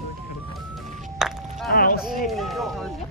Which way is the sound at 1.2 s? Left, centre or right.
Centre.